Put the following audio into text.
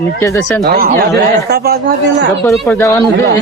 નીચે દર્શન થઈ ગયા, હવે ગબ્બર ઉપર જવાનું છે.